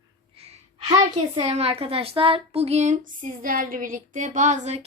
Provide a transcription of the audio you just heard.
Herkese selam arkadaşlar. Bugün sizlerle birlikte bazı